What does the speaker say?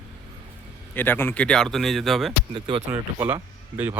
এটা এখন কেটে আড়তে নিয়ে যেতে হবে। দেখতে পাচ্ছেন একটা কলা বেশ।